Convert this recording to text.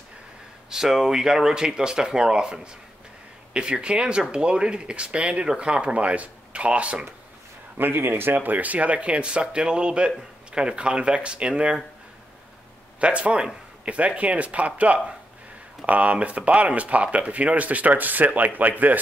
So you got to rotate those stuff more often. If your cans are bloated, expanded, or compromised, toss them. I'm going to give you an example here. See how that can sucked in a little bit? It's kind of convex in there. That's fine. If that can is popped up, if the bottom is popped up, if you notice they start to sit like this.